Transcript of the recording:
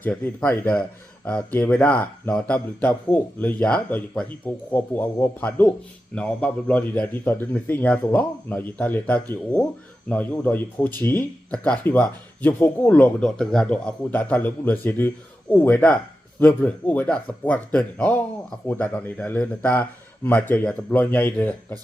စၢၤသ့ၣ်တဖၣ်အံၤဒီး ကဲဝဲဒၣ် တၢ်ဘျုးတၢ်ဖှိၣ်လၢယၤ ဒီးယပှၤဟံၣ်ဖိဃီဖိအဂီၢ်ဖးဒိၣ် ဘၣ်ဘျီဘျီန့ၣ်ဒီး ဒ်သိးဒီးနသ့ၣ်ညါအသိးလီၤ. ယတၢ်လဲၤတၢ်က့ၤအိၣ် ယအိၣ်ဒီးယဖိဆံး တကးဒံးဘၣ် ယဖိကအိၣ်လီၤကဒီးတဂၤဒီး အဃိသတးတၢ်လၢာ်ဘူၣ်လၢာ်စ့ၤဒုး အိၣ်ဝဲဒၣ်သၢပျၢၤ အိၣ်ဝဲဒၣ်သပှၢ်ကတၢၢ်န့ၣ်လီၤ. အဃိသတးဒီးန့ၣ်ဒီး လၢနတၢ်မၤစၢၤယၤတဘျီညါအံၤဒီး ကစ